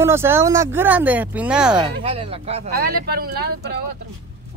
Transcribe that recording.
Uno se da una grande espinada. Hágale para un lado y para otro.